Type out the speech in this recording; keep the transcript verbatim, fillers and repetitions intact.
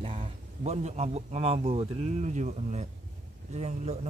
Lah. Buat juk mabuk ngamabo telu juga le. Yang gelok.